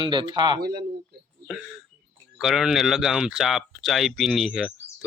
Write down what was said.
થા. करण ने लगा हम चाय पीनी है। तो।